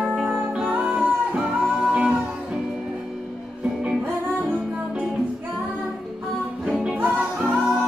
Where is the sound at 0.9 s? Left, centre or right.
Right.